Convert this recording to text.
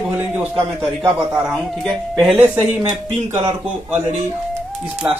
घोलेंगे उसका मैं तरीका बता रहा हूँ, ठीक है। पहले से ही मैं पिंक कलर को ऑलरेडी इस प्लास्टिक।